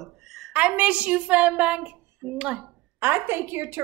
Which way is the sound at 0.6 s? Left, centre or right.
Right.